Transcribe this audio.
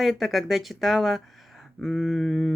Это когда читала.